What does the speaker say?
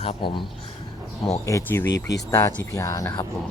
ครับผม หมวก AGV Pista GPR นะครับผม